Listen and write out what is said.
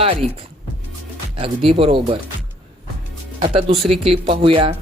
बारीक. अगदी बरोबर. आता दुसरी क्लिप पाहूया.